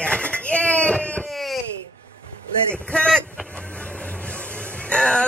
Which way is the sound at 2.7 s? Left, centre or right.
Left.